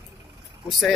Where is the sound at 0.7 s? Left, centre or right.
Centre.